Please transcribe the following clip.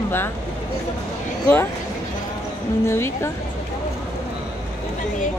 Ba? Ko? Minuwi ka?